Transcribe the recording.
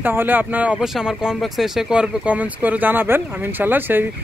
তাহলে আপনারা অবশ্যই আমার কমেন্ট বক্সে এসে কমেন্টস করে জানাবেন, আমি ইনশাল্লাহ সেই